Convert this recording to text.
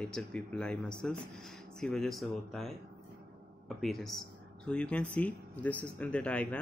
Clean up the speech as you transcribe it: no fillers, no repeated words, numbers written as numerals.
Dilator pupillae muscles इसकी वजह से होता है appearance. So you can see this is in the diagram.